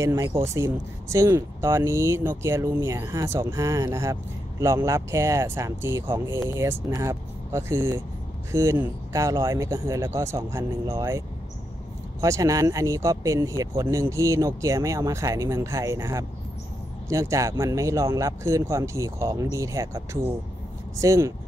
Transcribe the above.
เป็น micro SIM ซึ่งตอนนี้ Nokia Lumia 525 นะครับ รองรับแค่ 3G ของ AIS นะครับ ก็คือคลื่น 900 เมกะเฮิรตซ์แล้วก็ 2,100 เพราะฉะนั้นอันนี้ก็เป็นเหตุผลหนึ่งที่โนเกียไม่เอามาขายในเมืองไทยนะครับ เนื่องจากมันไม่รองรับคลื่นความถี่ของ dtac กับ True ซึ่ง